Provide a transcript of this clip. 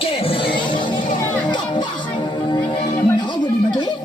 ತಪ್ಪ? ನಾವು ನಿಮಗೆ.